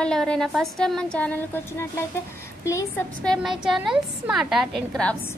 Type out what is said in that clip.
వాళ్ళు ఎవరైనా first time మన ఛానల్కి వచ్చినట్లయితే please subscribe my channel Smart Art and Crafts.